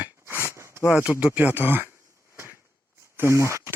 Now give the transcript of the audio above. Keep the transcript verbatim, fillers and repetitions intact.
Давай тут до п'ятого. Тому.